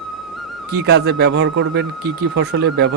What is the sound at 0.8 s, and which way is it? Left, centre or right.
Speech, right.